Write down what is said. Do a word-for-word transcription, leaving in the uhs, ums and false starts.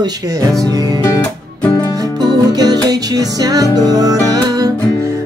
Esquece, porque a gente se adora.